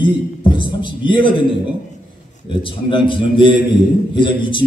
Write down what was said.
벌써 32회가 됐네요. 창단 기념대회 및 회장 이취.